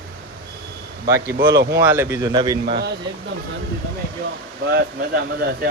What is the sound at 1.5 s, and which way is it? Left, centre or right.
Speech, right.